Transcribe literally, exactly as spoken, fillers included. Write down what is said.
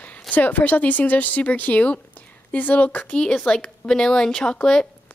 So first off, these things are super cute. This little cookie is like vanilla and chocolate.